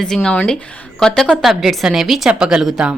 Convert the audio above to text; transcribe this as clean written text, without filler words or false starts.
ఉండి కొత్త కొత్త అప్డేట్స్ అనేవి చెప్పగలుగుతాం.